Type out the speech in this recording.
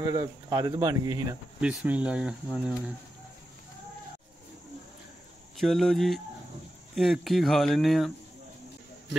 فیر عادت بن گئی سی نا۔ بسم اللہ الرحمن الرحیم۔ چلو جی، اک ای کھا لینے آں۔